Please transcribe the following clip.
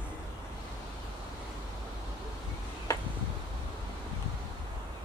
(no speech)